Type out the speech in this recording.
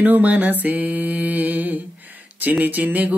మనసే చిన్ని చిన్ని.